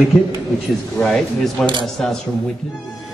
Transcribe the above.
Wicked, which is great. Here's one of our stars from Wicked.